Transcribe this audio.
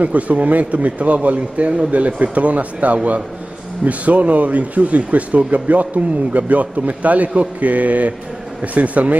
In questo momento mi trovo all'interno delle Petronas Tower. Mi sono rinchiuso in questo gabbiotto, un gabbiotto metallico che essenzialmente